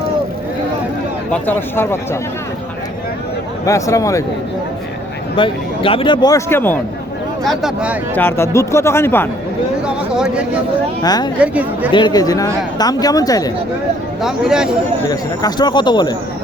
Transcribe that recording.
বাচ্চারা সার বাচ্চা। ভাই আসসালামু আলাইকুম। ভাই গাভীটার বয়স কেমন? চার দাঁত ভাই। চার দাঁত। দুধ কতখানি পান? হ্যাঁ, 1.5 কেজি। 1.5 কেজি না? দাম কেমন চাইলেন? দাম 82। ঠিক আছে না? কাস্টমার কত বলে?